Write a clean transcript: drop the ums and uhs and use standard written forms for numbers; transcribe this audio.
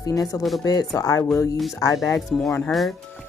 A little bit, so I will use eye bags more on her.